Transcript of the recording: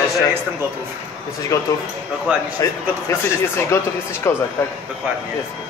Że jestem gotów. Jesteś gotów? Dokładnie, jestem gotów na wszystko. Jesteś gotów, jesteś kozak, tak? Dokładnie. Jest.